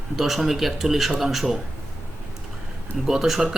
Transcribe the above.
.41%। গত সরকার।